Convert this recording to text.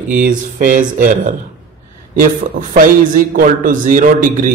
Is phase error. If phi is equal to 0 degree.